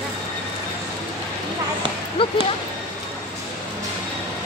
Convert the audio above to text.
Look here.